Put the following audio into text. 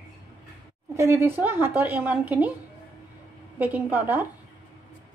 এতিয়া দি দিছোঁ হাতৰ ইমানখিনি বেকিং পাউডাৰ।